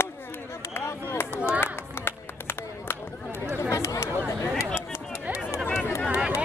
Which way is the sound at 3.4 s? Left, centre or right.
Left.